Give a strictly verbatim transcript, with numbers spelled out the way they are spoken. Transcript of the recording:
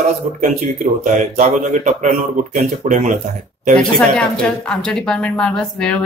गुटख्यांची विक्री होत आहे, जागोजागी टपऱ्यांवर गुटख्यांच्या पुड्या मिळत आहेत, त्याविषयी काय करता त्याच्यासाठी आमच्या येईल? आमच्या डिपार्टमेंट मार्फत वेळोवेळी.